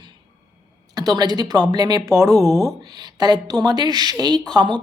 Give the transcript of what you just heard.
তোমরা যদি প্রবলেমে পড়ো, তাহলে তোমাদের সেই ক্ষমতা।